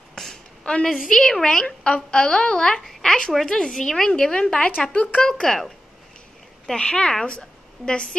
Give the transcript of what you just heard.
On the Z ring of Alola, Ash wears a Z ring given by Tapu Koko. The